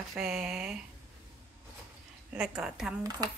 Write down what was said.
าแฟ แล้วก็ทำข้าว